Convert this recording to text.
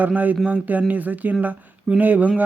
नाहीत. मग त्यांनी सचिनला विनयभंग.